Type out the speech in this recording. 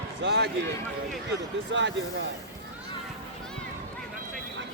Сзади, Никита, ты сзади играешь.